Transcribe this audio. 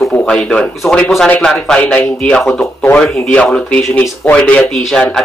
Ko po kayo doon. Gusto ko rin po sana i-clarify na hindi ako doktor, hindi ako nutritionist or dietitian at